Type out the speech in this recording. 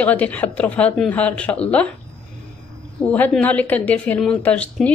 غادي نحضروا في هذا النهار ان شاء الله. وهذا النهار اللي كندير فيه المونتاج الاثنين.